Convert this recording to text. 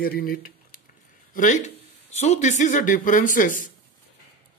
In it, right? So this is a differences.